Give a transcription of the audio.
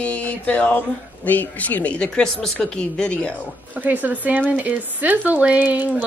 Film, the Christmas cookie video. Okay, so the salmon is sizzling.